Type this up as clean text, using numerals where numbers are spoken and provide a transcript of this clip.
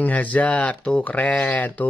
Hazard tuh keren tuh.